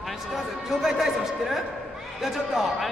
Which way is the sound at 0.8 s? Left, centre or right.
Centre.